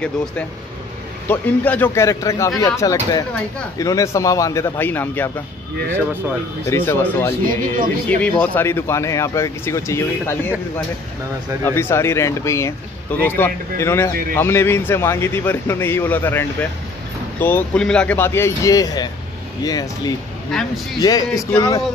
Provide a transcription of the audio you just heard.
के दोस्त हैं, तो इनका जो कैरेक्टर काफ़ी अच्छा लगता है। इन्होंने समा बांध दिया था। भाई नाम क्या आपका? ऋषभ असवाल। ऋषभ असवाल जी हैं ये। इनकी भी बहुत सारी दुकानें हैं यहाँ पे, किसी को चाहिए होगी। खाली है दुकानें? अभी सारी रेंट पे ही हैं। तो दोस्तों इन्होंने, हमने भी इनसे मांगी थी पर इन्होंने यही बोला था रेंट पे। तो कुल मिला के बात ये है असली ये स्कूल में।